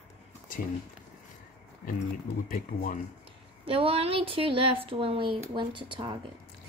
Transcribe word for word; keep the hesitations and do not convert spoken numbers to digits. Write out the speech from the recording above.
tin, and we picked one. There were only two left when we went to Target.